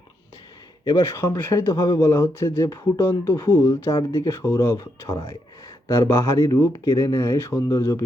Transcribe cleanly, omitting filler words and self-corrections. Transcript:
এবার সম্প্রসারিতভাবে বলা হচ্ছে যে ফুটন্ত ফুল চারদিকে সৌরভ ছড়ায়, তার বাহারি রূপ কেড়ে নেয় সৌন্দর্য।